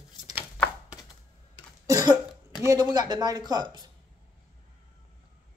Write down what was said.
Yeah, then we got the Knight of Cups.